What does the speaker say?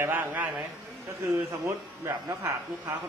บ้างง่ายไหมก็คือสมมติแบบหน้าผากลูกค้าคน